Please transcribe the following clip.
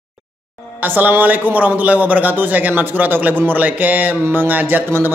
Assalamualaikum warahmatullahi wabarakatuh. Saya Ken Matskur atau Klebun Morleke mengajak teman-teman.